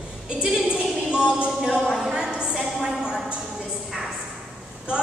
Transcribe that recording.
It didn't take me long to know I had to set my heart to this task.